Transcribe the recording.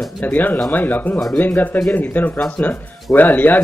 නැතිනම් ළමයි ලකුණු අඩුවෙන් ගත්තා කියලා හිතන ප්‍රශ්න ඔයා ලියා.